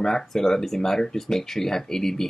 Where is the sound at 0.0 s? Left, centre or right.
Centre.